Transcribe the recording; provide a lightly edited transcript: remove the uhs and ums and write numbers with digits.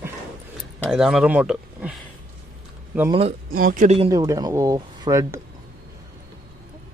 ഇതാണ് റിമോട്ട്. നമ്മൾ നോക്കിയടിക്കേണ്ടത് എവിടെയാണ്? ഓ, റെഡ്.